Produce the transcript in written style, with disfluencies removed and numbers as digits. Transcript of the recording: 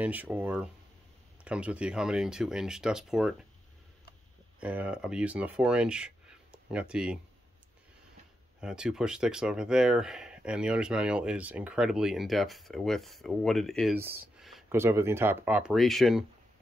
Inch, or comes with the accommodating 2-inch dust port. I'll be using the 4-inch. I got the two push sticks over there, and the owner's manual is incredibly in-depth with what it is. It goes over the entire operation.